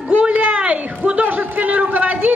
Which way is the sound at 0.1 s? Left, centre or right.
Right.